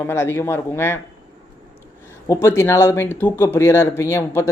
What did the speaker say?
மேலே அதிகமாக இருக்குங்க. 34வது பாயிண்ட், தூக்க பிரியராக இருப்பீங்க.